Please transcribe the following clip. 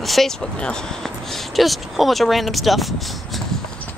Facebook now. Just a whole bunch of random stuff.